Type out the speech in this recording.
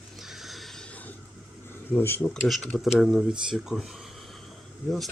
Значить, ну, кришка батарейного відсіку. Ясно.